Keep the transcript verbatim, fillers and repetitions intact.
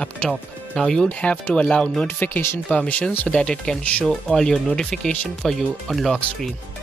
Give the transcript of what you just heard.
Up top. Now you'd have to allow notification permissions so that it can show all your notification for you on lock screen.